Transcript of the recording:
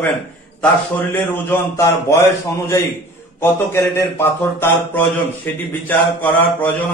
তার শরীরের ওজন, তার বয়স অনুযায়ী কত ক্যারেটের পাথর তার প্রয়োজন সেটি বিচার করার প্রয়োজন।